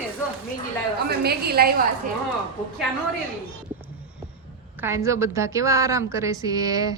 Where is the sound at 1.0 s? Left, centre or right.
Right.